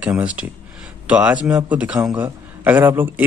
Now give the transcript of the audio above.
Chemistry. तो आज मैं आपको दिखाऊंगा, अगर आप लोग।